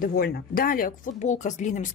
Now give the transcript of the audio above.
Довольна. Далее футболка с длинным